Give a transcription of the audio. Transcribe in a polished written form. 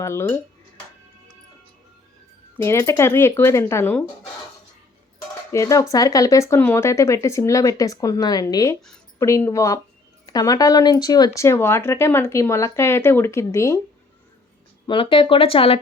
వాళ్ళు. నేనైతే కర్రీ ఎక్కువే తింటాను. ఏదో ఒకసారి కలిపేసుకొని మూత అయితే పెట్టి సిమ్లో పెట్టేసుకుంటున్నానండి. ఇప్పుడు టమాటాలో నుంచి వచ్చే వాటర్కే మనకి ములక్కాయ అయితే ఉడికిద్ది. ములక్కాయ కూడా చాలా.